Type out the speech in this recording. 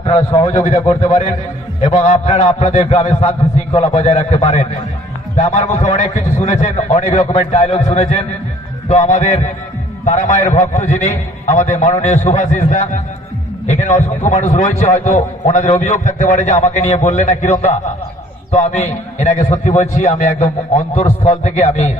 আপনারা সহযোগিতা করতে পারেন এবং আপনারা আপনাদের গ্রামে শান্তি শৃঙ্খলা বজায় রাখতে পারেন। আমার মুখে অনেক কিছু শুনেছেন, অনেক রকমের ডায়লগ শুনেছেন। তো আমাদের তারামায়ের ভক্ত যিনি আমাদের মাননীয় শুভাশিস দা, এখানে অসংখ্য মানুষ রয়েছে, হয়তো ওনাদের অভিযোগ থাকতে পারে যে আমাকে নিয়ে বললে না কিরণ দা। তো আমি এনাকে সত্যি বলছি, আমি একদম অন্তরস্থল থেকে আমি